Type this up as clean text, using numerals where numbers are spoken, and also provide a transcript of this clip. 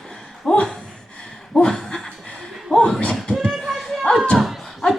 어, 어, 어, 아, 저, 아,